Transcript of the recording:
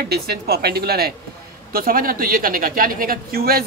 Distance perpendicular है, तो समझ रहे। तो ये करने का क्या लिखने का, QS।